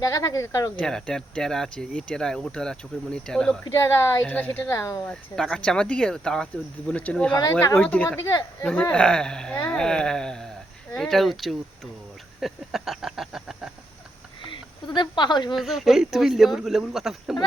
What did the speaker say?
দেখা থাকে কারো? টেরা টেরা আছে, এ টেরা ও টেরা, চোখের মনি টেরা হয়। ও লক্ষ্মী টেরা, এটা সেটা, ও আচ্ছা। তাকাচ্ছে আমার দিকে, তাকাচ্ছে মনে হচ্ছে ও মানে তাকাবো ওই দিকে তোমার দিকে। হ্যাঁ, এটা হচ্ছে উত্তর। কোথায় পাও সমস্ত এই তুমি প্রশ্ন? লেবুর লেবুর কথা বলে।